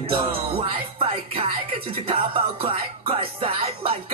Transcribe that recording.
WiFi 开，开出去淘宝快快塞满。